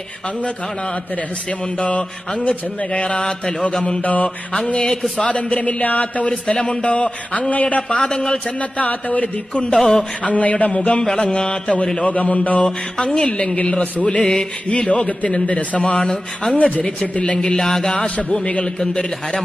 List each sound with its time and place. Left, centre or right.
1.8 s mantra: left
4.0 s mantra: left
5.2 s mantra: left
6.2 s mantra: left
8.0 s mantra: left
8.5 s mantra: left
12.0 s mantra: left
12.6 s mantra: left
14.2 s mantra: centre
14.7 s mantra: left
16.5 s mantra: left
17.6 s music: centre
17.9 s mantra: left
18.8 s music: centre